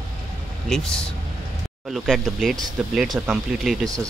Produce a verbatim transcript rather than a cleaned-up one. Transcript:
leaves. Look at the blades. The blades are completely disassembled.